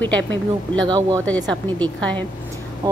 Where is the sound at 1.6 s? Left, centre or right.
Centre.